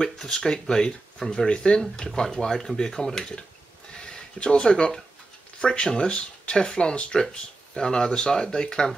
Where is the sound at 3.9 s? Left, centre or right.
Left.